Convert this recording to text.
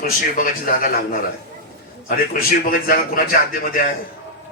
कृषी विभागाची जागा लागणार आहे आणि कृषी विभागाची जागा कुणाच्या हद्दीमध्ये आहे?